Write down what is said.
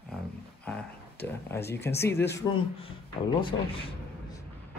And as you can see, this room, a lot of.